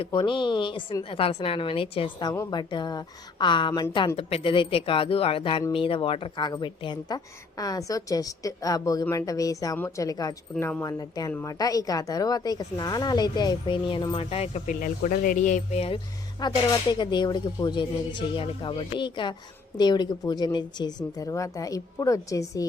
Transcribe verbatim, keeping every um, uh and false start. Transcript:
పెట్టుకొని తలస్నానం అనేది చేస్తాము. బట్ ఆ మంట అంత పెద్దదైతే కాదు, దాని మీద వాటర్ కాగబెట్టేంత. సో జస్ట్ ఆ భోగి మంట వేసాము, చలి కాచుకున్నాము అన్నట్టే అనమాట. ఇక ఆ తర్వాత ఇక స్నానాలు అయితే అయిపోయినాయి అనమాట. ఇక పిల్లలు కూడా రెడీ అయిపోయారు. ఆ తర్వాత ఇక దేవుడికి పూజ అనేది చేయాలి కాబట్టి ఇక దేవుడికి పూజ అనేది చేసిన తర్వాత ఇప్పుడు వచ్చేసి.